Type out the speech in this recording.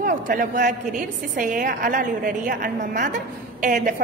Usted lo puede adquirir si se llega a la librería Alma Mater de